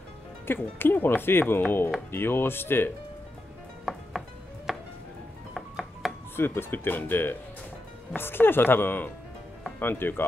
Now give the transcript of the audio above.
結構キノコの成分を利用してスープ作ってるんで、好きな人は多分なんていうか。